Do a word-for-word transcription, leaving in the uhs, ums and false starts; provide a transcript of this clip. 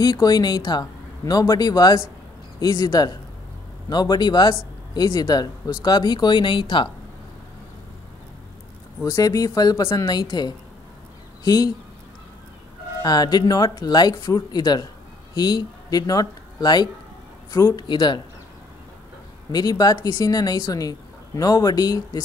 भी कोई नहीं था। Nobody was his either. Nobody was his either. उसका भी कोई नहीं था। उसे भी फल पसंद नहीं थे। He did not like fruit either. He did not like fruit either. मेरी बात किसी ने नहीं सुनी। Nobody.